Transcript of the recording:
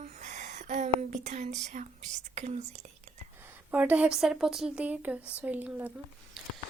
Bir tane şey yapmıştı kırmızı ile ilgili. Bu arada hepsi Harry Potter değil, söyleyeyim dedim.